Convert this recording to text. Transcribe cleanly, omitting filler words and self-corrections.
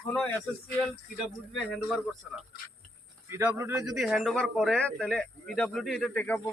এখনো SSCL PWD hand over করছে না। পিডাব্লিউডি যদি হ্যান্ড ওভার করে, তাহলে পিডাব্লিউডি এটা টেক আপ।